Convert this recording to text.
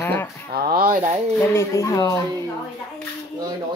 Rồi đấy. Đây tí hon. Người nổi.